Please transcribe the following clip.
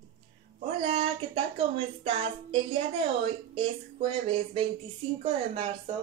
Hola, ¿qué tal? ¿Cómo estás? El día de hoy es jueves 25 de marzo.